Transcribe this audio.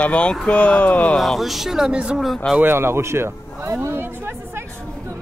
Ça va encore. On a rushé la maison là. Ah ouais, on l'a rushé là. Ouais, tu vois, c'est ça que je trouve.